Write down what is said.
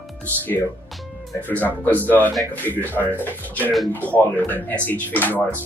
To scale. Like for example, because the NECA figures are generally taller than SH Figuarts.